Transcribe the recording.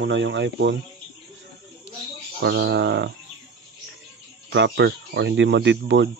Muna yung iPhone para proper or hindi ma-deadboard.